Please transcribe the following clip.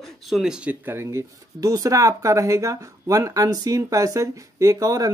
सुनिश्चित करेंगे। दूसरा आपका रहेगा one unseen passage, एक और।